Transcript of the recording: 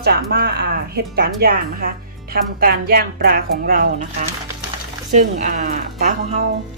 จะมาเฮ็ดการย่างนะคะทำการย่างปลาของเรานะคะ ซึ่งปลาของเรา